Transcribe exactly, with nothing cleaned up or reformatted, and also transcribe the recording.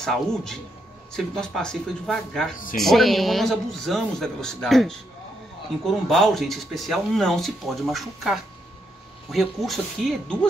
Saúde, você viu que nosso passeio foi devagar. Sim. Hora nenhuma nós abusamos da velocidade. Em Corumbau, gente, em especial, não se pode machucar. O recurso aqui é duas